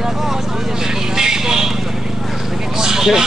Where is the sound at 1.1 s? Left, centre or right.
Right.